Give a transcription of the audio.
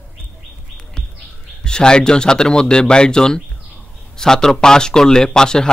60 জন ছাত্রের মধ্যে 22 জন ছাত্র পাশ করলে পাশের হার।